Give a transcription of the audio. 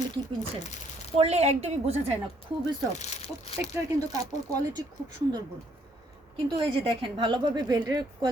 কি পিনছেন, পরলে একদমই বোঝা যায় না, খুবই সফট। প্রত্যেকটার কিন্তু কাপড় কোয়ালিটি খুব সুন্দর বোন। কিন্তু এই যে দেখেন ভালোভাবে বেল্টের।